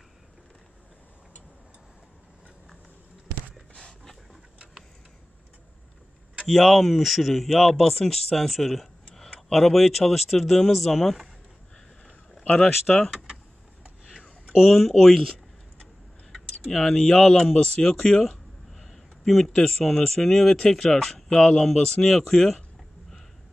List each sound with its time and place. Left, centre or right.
3.7 s dog: centre
6.4 s speech: centre
12.9 s speech: centre
14.7 s speech: centre
16.6 s speech: centre
17.0 s speech: centre
18.7 s a sound: centre
19.6 s speech: centre